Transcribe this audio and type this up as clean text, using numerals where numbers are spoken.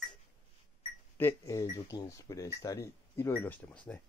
で、除菌スプレーしたり、いろいろしてますね。